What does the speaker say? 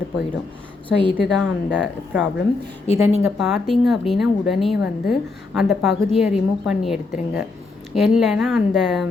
போயிடும். ஸோ இதுதான் அந்த ப்ராப்ளம். இதை நீங்கள் பார்த்தீங்க அப்படின்னா உடனே வந்து அந்த பகுதியை ரிமூவ் பண்ணி எடுத்துருங்க. இல்லைன்னா அந்த